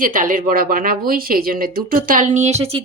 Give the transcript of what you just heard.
যে তালের বড়া বানাবোই, সেই জন্য দুটো তাল নিয়ে এসেছি।